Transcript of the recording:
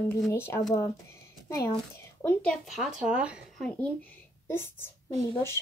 Irgendwie nicht, aber naja. Und der Vater von ihm ist mein lieber.